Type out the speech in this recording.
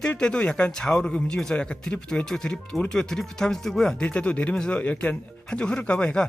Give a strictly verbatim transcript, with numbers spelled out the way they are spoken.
뜰 때도 약간 좌우로 움직이면서 약간 드리프트, 왼쪽 드리프트, 오른쪽 드리프트 하면서 뜨고요. 내릴 때도 내리면서 이렇게 한쪽 흐를까봐 얘가.